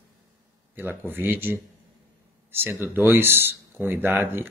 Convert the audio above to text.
pela Covid, sendo 2 com idade